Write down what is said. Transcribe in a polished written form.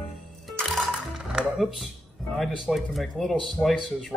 Oops, I just like to make little slices.